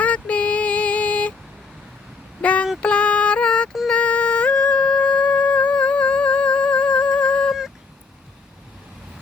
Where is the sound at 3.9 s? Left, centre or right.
Left.